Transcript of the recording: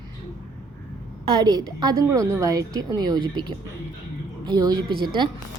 Add ചെയ്തിട്ട് അതും കൂടെ ഒന്ന് വഴറ്റി ഒന്ന് യോജിപ്പിക്കും. യോജിപ്പിച്ചിട്ട്.